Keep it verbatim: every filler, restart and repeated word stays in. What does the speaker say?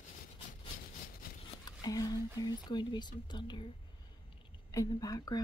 And there is going to be some thunder in the background.